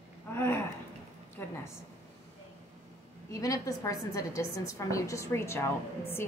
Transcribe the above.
Ugh, goodness. Even if this person's at a distance from you, just reach out and see